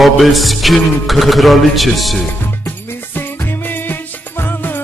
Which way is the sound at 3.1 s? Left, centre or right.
Left.